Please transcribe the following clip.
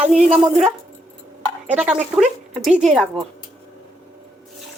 নিয়ে নিলাম বন্ধুরা, এটাকে আমি একটুখানি ভিজিয়ে রাখবো।